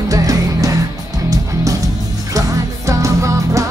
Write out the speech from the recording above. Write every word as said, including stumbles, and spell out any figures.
Vain. Trying to solve a problem.